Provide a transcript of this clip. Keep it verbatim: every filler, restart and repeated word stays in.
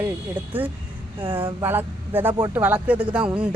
எடுத்து வள விதை போட்டு வளர்க்குறதுக்கு தான் உண்டு.